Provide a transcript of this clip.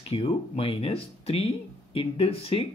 Cube minus 3 into 6.